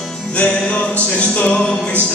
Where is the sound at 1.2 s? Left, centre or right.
Left.